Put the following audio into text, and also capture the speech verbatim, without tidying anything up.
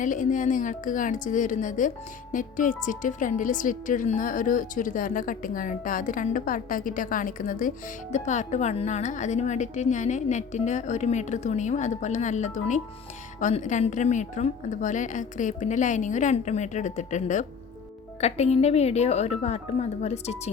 ഇന്ന് ഞാൻ നിങ്ങൾക്ക് കാണിച്ചു തരുന്നത് നെറ്റ് വെച്ചിട്ട് ഫ്രണ്ടിൽ സ്ലിറ്റ് ഇടുന്ന ഒരു ചുരിദാറിന്റെ കട്ടിങ്ങാണ് കേട്ടോ. അത് രണ്ട് പാർട്ടാക്കിയിട്ടാണ് കാണിക്കുന്നത്. ഇത് പാർട്ട് വണ്ണാണ്. അതിന് വേണ്ടിയിട്ട് ഞാൻ നെറ്റിന്റെ ഒരു മീറ്റർ തുണിയും അതുപോലെ നല്ല തുണി രണ്ടര മീറ്ററും അതുപോലെ ക്രേപ്പിന്റെ ലൈനിങ്ങും രണ്ടര മീറ്റർ എടുത്തിട്ടുണ്ട്. കട്ടിങ്ങിന്റെ വീഡിയോ ഒരു പാർട്ടും അതുപോലെ സ്റ്റിച്ചിങ്.